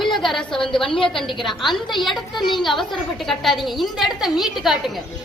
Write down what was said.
தமிழக அரசை வந்து வன்மையா கண்டிக்கிறேன். அந்த இடத்த நீங்க அவசரப்பட்டு கட்டாதீங்க, இந்த இடத்த மீட்டு காட்டுங்க.